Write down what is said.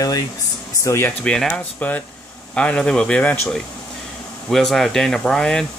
Still yet to be announced, but I know they will be eventually. We also have Daniel Bryan.